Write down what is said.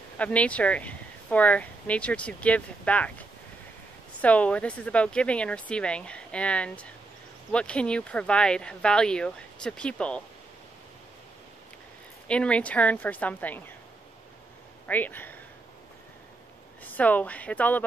Of nature for nature to give back. So this is about giving and receiving, and what can you provide value to people in return for something, right? So it's all about